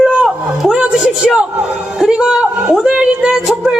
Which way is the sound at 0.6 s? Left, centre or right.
Centre.